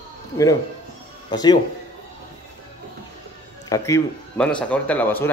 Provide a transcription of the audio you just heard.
Miren, vacío. Aquí van a sacar ahorita la basura.